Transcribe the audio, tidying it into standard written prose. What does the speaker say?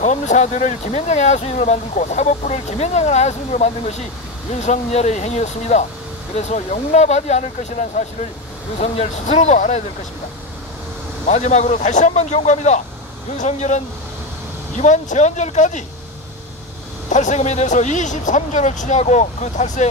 검사들을 김현정의 하수인으로 만들고 사법부를 김현정의 하수인으로 만든 것이 윤석열의 행위였습니다. 그래서 용납하지 않을 것이라는 사실을 윤석열 스스로도 알아야 될 것입니다. 마지막으로 다시 한번 경고합니다. 윤석열은 이번 제헌절까지 탈세금에 대해서 23조를 추징하고 그 탈세